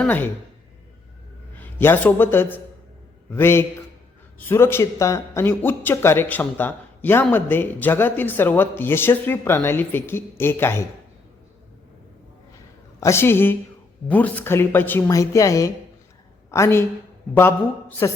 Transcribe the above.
आहे. यासोबतच वेग, सुरक्षितता आणि उच्च कार्यक्षमता यामध्ये जगातील सर्वात यशस्वी प्रणालीपैकी एक आहे. अशी ही बुर्ज खलिफाची माहिती आहे आणि बाबू.